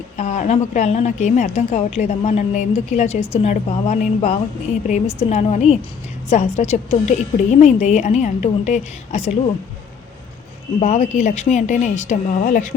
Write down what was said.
అనామకురాలన నాకేమీ అర్థం కావట్లేదమ్మా, నన్ను ఎందుకు ఇలా చేస్తున్నాడు బావ, నేను బావని ప్రేమిస్తున్నాను అని సహస్ర చెప్తుంటే ఇప్పుడు ఏమైంది అని అంటూ ఉంటే, అసలు బావకి లక్ష్మి అంటేనే ఇష్టం బావ, లక్ష్మి.